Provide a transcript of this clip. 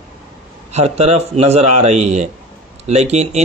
हर तरफ नज़र आ रही है, लेकिन।